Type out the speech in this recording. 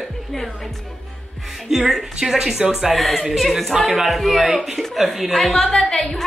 No, I didn't. She was actually so excited about this video. She's been talking about it for like a few days. I love that you